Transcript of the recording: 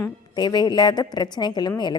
தேவையில்லாத பிரச்சனைகளும்.